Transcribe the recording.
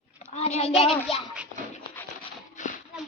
આ.